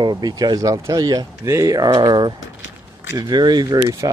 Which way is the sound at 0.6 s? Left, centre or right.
Right.